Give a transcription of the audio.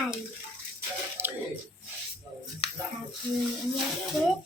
তারপরে এই আছে।